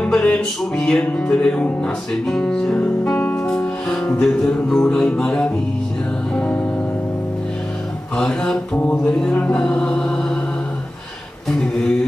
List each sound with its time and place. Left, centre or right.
0.0 s music: centre
8.2 s music: centre